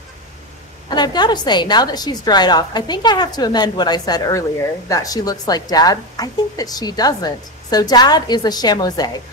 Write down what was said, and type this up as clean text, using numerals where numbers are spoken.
And I've got to say, now that she's dried off, I think I have to amend what I said earlier, that she looks like Dad. I think that she doesn't. So Dad is a chamoisee.